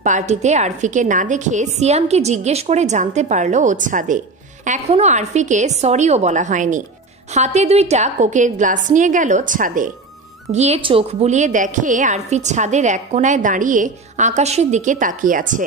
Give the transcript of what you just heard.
পার্টিতে আরফিকে না দেখে সিয়ামকে জিজ্ঞেস করে জানতে পারল ও ছাদে। এখনো আরফিকে সরিও বলা হয়নি। হাতে দুইটা কোকের গ্লাস নিয়ে গেল ছাদে। গিয়ে চোখ বুলিয়ে দেখে আরফি ছাদের এক কোনায় দাঁড়িয়ে আকাশের দিকে তাকিয়ে আছে।